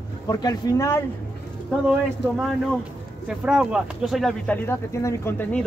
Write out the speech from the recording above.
Porque al final, todo esto, mano, se fragua. Yo soy la vitalidad que tiene mi contenido.